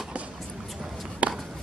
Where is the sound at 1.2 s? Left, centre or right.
Right.